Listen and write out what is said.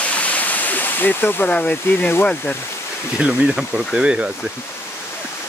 Esto para Bettina y Walter. Que lo miran por TV va a ser.